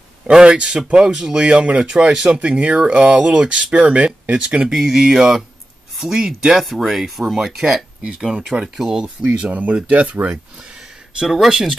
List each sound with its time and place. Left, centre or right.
0.3 s speech: right
4.6 s speech: centre
6.6 s speech: centre
8.7 s speech: centre
9.3 s speech: right
11.2 s speech: centre